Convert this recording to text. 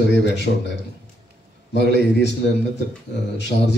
ചെറിയ വേഷം ഉണ്ടായിരുന്നു. മകളെ ഏരീസിൽ തന്നെ ഷാർജ.